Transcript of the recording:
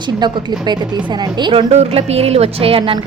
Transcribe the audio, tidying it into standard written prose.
చిన్న ఒక క్లిప్ అయితే తీసానండి. రెండు ఊర్ల పీరీలు వచ్చాయి అన్నాను.